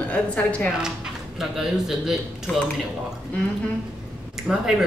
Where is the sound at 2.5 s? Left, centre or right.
Centre.